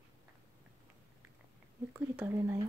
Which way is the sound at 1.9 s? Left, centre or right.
Centre.